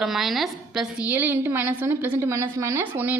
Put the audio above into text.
Minus plus ஏழு into minus ஒன்று, plus into minus minus ஒன்று.